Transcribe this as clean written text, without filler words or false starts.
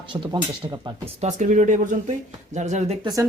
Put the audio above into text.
850 টাকা per piece. তো আজকের ভিডিওটি এ পর্যন্তই। যারা যারা দেখতেছেন।